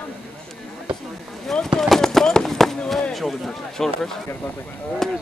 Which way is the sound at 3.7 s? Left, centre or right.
Centre.